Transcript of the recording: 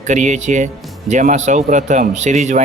કરીએ છીએ, જેમાં સૌ પ્રથમ સિરીઝ.